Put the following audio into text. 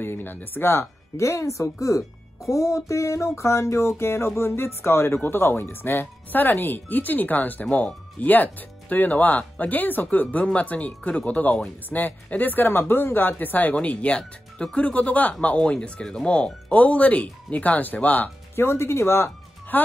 いう意味なんですが、原則、肯定の完了形の文で使われることが多いんですね。さらに、位置に関しても、yet というのは、原則文末に来ることが多いんですね。ですから、文があって最後に yet と来ることが、多いんですけれども、already に関しては、基本的には